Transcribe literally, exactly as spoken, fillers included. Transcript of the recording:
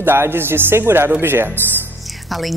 De segurar objetos. Além